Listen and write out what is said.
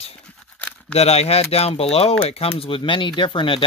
that I had down below. It comes with many different